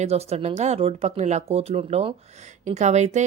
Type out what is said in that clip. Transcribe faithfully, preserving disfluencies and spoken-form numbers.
మీద వస్తుండగా రోడ్డు పక్కన ఇలా కోతులు ఉండడం, ఇంకా అవైతే.